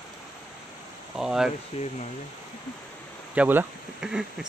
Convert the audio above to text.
और क्या बोला?